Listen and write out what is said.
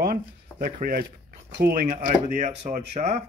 That creates cooling over the outside shaft.